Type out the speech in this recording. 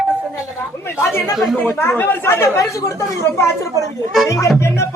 அது என்ன பரிசு தெரியுமா? அந்த பரிசு கொடுத்தா நீங்க ரொம்ப ஆச்சரியப்படுவீங்க. நீங்கள் என்ன?